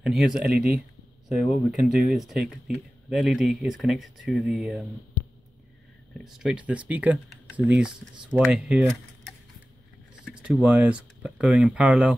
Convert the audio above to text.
And here's the LED. So what we can do is take the LED is connected to the straight to the speaker. So this wire here, it's two wires going in parallel.